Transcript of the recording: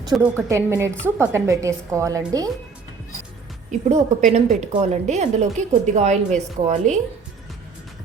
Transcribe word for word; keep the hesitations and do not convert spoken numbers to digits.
చూడు, ఒక ten minutes పక్కన పెట్టేసుకోవాలండి. ఇప్పుడు ఒక పెనం పెట్టుకోవాలండి. అందులోకి కొద్దిగా ఆయిల్ వేసుకోవాలి.